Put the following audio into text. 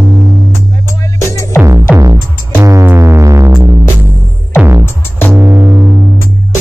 (no speech)